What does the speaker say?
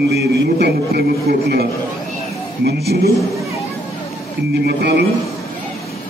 133 కోట్ల మనుషులు, ఇన్ని మతాలు.